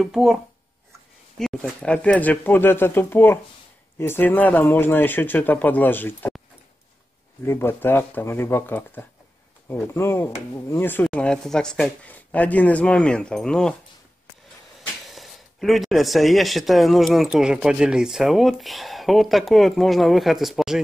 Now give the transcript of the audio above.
Упор. И опять же под этот упор, если надо, можно еще что-то подложить. Либо так, там, либо как-то. Вот. Ну, не суть, это, так сказать, один из моментов. Но люди делятся, я считаю нужным тоже поделиться. Вот такой вот можно выход из положения.